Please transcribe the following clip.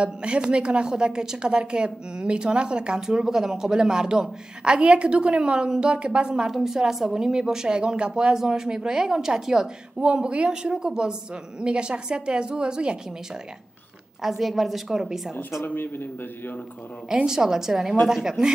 حفظ می‌کنه خود که چقدر که می‌تونه خود کنترل بکنه مقابل مردم. اگه یک دو کنیم معلوم دار که بعض مردم بسیار عصبانی می‌باشه، یگان گپای از دانش می‌بره، یگان چتیات او هم بگویم شروع که باز می‌گه شخصیت از او یکی می‌شه دیگه، از یک ورزشکار و بی‌سواد. انشالله می‌بینیم در جریان کارا. انشالله، چرا نه، ما دخل.